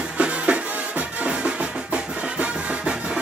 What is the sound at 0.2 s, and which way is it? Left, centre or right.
Music, right.